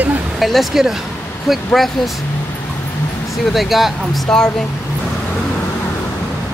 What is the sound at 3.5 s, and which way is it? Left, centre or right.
Speech, centre.